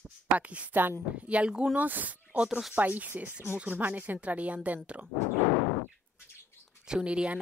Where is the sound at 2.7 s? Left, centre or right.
Right.